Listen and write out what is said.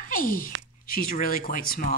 Hi. She's really quite small.